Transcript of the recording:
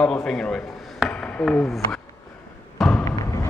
Double finger whip. Oh.